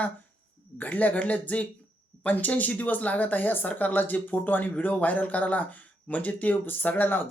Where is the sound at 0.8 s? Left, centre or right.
Left.